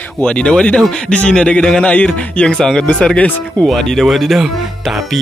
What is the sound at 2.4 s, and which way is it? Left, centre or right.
Speech, centre.